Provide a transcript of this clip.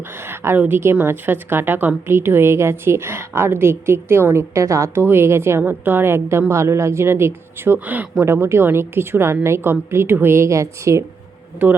আর ওদিকে মাছ ফাছ কাটা কমপ্লিট হয়ে গেছে। আর দেখতে দেখতে অনেকটা রাতও হয়ে গেছে। আমার তো আর একদম ভালো লাগছে না, দেখছো মোটামুটি অনেক কিছু রান্নাই কমপ্লিট হয়ে গেছে। তো।